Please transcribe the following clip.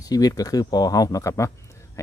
ชีวิตก็คือพ่อเฮาเนาะครับเนาะ